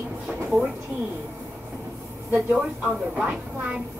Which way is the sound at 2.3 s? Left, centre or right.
Centre.